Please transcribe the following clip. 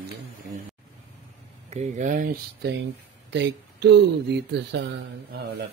Okay guys, take two dito sa wala.